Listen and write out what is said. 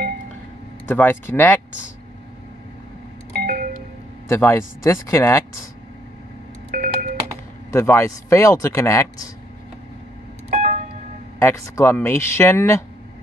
Device connect. Device disconnect. Device failed to connect. Exclamation.